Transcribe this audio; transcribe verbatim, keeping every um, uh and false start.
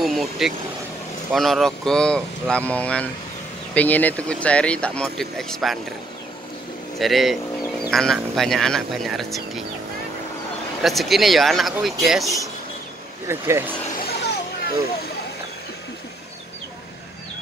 Mudik Ponorogo Lamongan, pengine tuku Carry tak modif Xpander. Jadi anak banyak anak banyak rezeki. Rezekine ya anakku iki, guys. Iki lho, guys. Tuh.